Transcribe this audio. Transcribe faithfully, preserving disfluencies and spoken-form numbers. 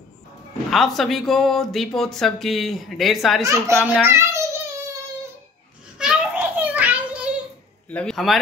आप सभी को दीपोत्सव की ढेर सारी शुभकामनाएं। हमारे।